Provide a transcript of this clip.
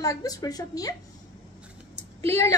লাগবে স্ক্রিনশট নিয়ে ক্লিয়ারলি।